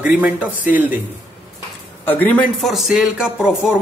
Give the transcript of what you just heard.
Agreement of cell देंगे। Agreement for sale का proforma.